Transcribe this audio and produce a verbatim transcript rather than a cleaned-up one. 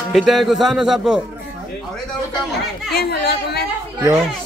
¿Viste el gusano, sapo? Ahorita lo buscamos. ¿Quién se lo va a comer? Yo.